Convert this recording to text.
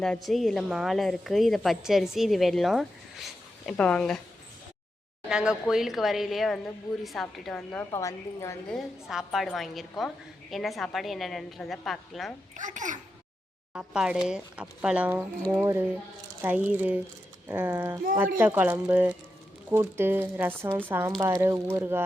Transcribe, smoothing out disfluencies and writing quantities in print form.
வந்தாச்சு. இதில் மாலை இருக்குது, இது பச்சரிசி, இது வெல்லம். இப்போ வாங்க, நாங்கள் கோயிலுக்கு வரையிலேயே வந்து பூரி சாப்பிட்டுட்டு வந்தோம். இப்போ வந்து இங்கே வந்து சாப்பாடு வாங்கியிருக்கோம். என்ன சாப்பாடு என்னென்னன்றதை பார்க்கலாம். சாப்பாடு, அப்பளம், மோர், தயிர், வத்த குழம்பு, கூட்டு, ரசம், சாம்பார், ஊறுகாய்.